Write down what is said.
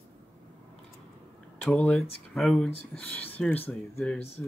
Toilets, commodes, seriously, there's